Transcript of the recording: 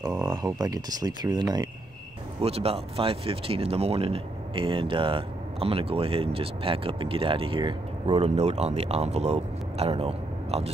Oh, I hope I get to sleep through the night. Well, it's about 5:15 in the morning, and I'm gonna go ahead and just pack up and get out of here. Wrote a note on the envelope. I don't know. I'll just